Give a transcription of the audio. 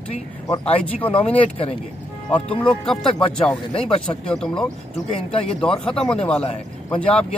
और आईजी को नॉमिनेट करेंगे। और तुम लोग कब तक बच जाओगे? नहीं बच सकते हो तुम लोग, क्योंकि इनका ये दौर ख़त्म होने वाला है। पंजाब।